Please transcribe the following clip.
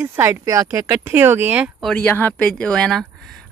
इस साइड पे आके इकट्ठे हो गए हैं और यहाँ पे जो है ना।